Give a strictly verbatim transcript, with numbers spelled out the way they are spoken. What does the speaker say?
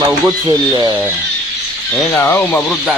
موجود في ال- هنا اهو. مبروك ده.